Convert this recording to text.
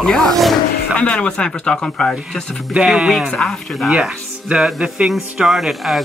Yeah. So. And then it was time for Stockholm Pride, just a few weeks after that. Yes, the thing started as